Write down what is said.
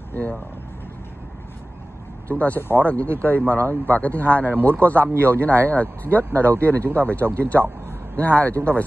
Chúng ta sẽ có được những cái cây mà nó, và cái thứ hai là muốn có răm nhiều như này là thứ nhất là đầu tiên là chúng ta phải trồng trên chậu, thứ hai là chúng ta phải.